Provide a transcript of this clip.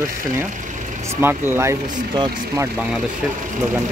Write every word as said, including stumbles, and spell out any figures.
আকর্ষণীয় smart live stock smart বাংলাদেশের স্লোগানটি।